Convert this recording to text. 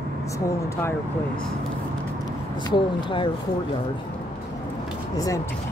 This whole entire place, this whole entire courtyard is empty.